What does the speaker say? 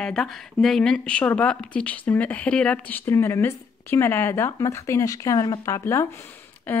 العادة دائما شوربة بتيتشت حريره بتشت المرمز كما العادة، ما تخطيناش كامل من الطابله.